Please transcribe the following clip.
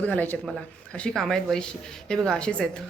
घालायचे आहेत मला. अशी कामं आहेत बरीचशी. हे बघा, असेच आहेत.